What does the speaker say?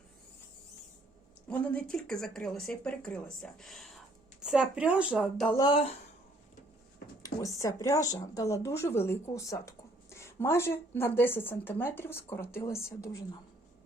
Воно не тільки закрилося, а й перекрилося. Ось ця пряжа дала дуже велику усадку. Майже на 10 см скоротилася довжина.